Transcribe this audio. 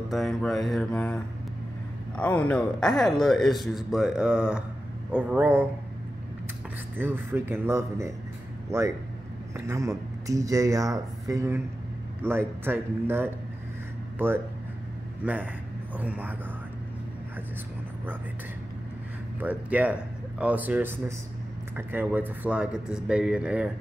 Thing right here, man. I don't know. I had little issues, but overall, I'm still freaking loving it. Like, and I'm a DJI fiend, like type nut, but man, oh my god, I just want to rub it. But yeah, all seriousness, I can't wait to fly, get this baby in the air.